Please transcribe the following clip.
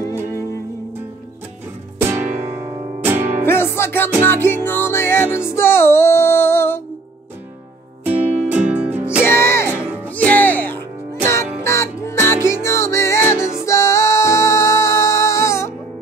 Feels like I'm knocking on the heaven's door. Yeah, yeah, knock, knock, knocking on the heaven's door.